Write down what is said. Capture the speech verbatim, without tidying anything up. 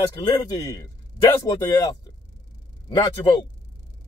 Masculinity is. That's what they after. Not your vote.